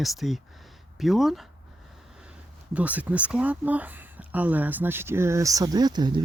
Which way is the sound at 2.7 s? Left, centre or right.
Centre.